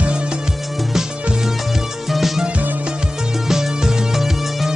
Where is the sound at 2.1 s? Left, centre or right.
Centre.